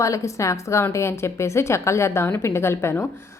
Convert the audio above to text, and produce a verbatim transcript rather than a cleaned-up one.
వాళ్ళకి స్నాక్స్గా ఉంటాయి అని చెప్పేసి చెక్కలు చేద్దామని పిండి కలిపాను.